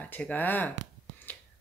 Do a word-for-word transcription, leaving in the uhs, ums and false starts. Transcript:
제가.